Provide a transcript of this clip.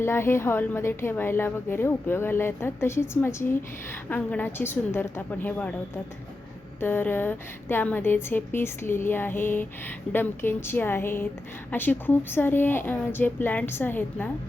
मला हे हॉलमध्ये ठेवायला वगैरे उपयोगाला येतात. तशीच माझी अंगणाची सुंदरता पण हे वाढवतात. तर त्यामध्येच हे पीस लिली आहे, डमकेंची आहेत, अशी खूप सारे जे प्लांट्स आहेत ना.